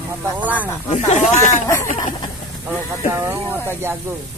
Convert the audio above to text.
Mata elang. Mata elang. Kalau kata orang mata jagung.